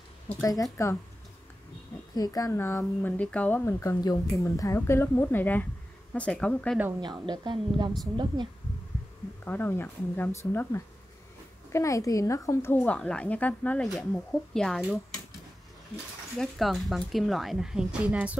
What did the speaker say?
Một cây gác cần. Khi các anh mình đi câu á, mình cần dùng thì mình tháo cái lớp mút này ra, nó sẽ có một cái đầu nhọn để các anh găm xuống đất nha. Có đầu nhọn mình găm xuống đất nè. Cái này thì nó không thu gọn lại nha các anh, nó là dạng một khúc dài luôn. Gác cần bằng kim loại nè, hàng China xuất.